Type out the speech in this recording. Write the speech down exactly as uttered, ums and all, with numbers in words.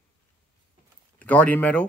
The Guardian Medal.